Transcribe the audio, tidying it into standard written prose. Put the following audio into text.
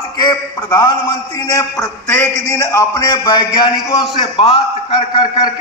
के प्रधानमंत्री ने प्रत्येक दिन अपने वैज्ञानिकों से बात कर कर।